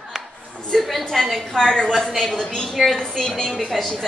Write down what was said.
Superintendent Carter wasn't able to be here this evening because she's